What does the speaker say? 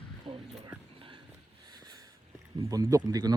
Oh Lord. Yung bundok, hindi ko na.